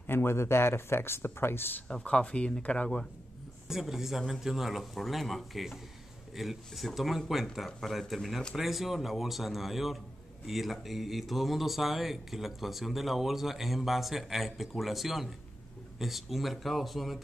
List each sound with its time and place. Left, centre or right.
0.0 s speech: left
2.0 s speech: left
3.6 s speech: centre